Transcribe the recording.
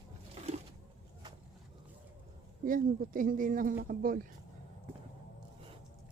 Yan, buti hindi nang mabol.